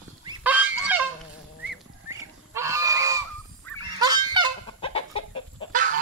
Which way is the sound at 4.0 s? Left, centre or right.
Centre.